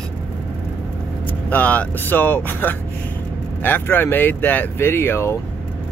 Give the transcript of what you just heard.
So after I made that video,